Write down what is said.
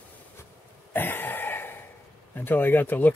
Until I got to look.